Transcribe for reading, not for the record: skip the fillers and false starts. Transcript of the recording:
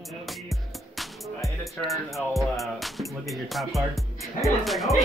End of turn, I'll look at your top card. Hang on a second.